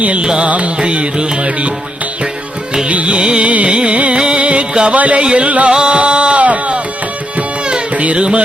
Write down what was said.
எல்லாம் தீருமடி கிளியே, கவலை எல்லாம் திரும.